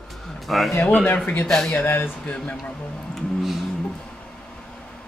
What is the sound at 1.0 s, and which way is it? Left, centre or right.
Speech, left.